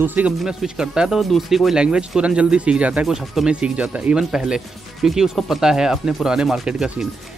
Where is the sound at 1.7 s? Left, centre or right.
Centre.